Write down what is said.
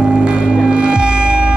(no speech)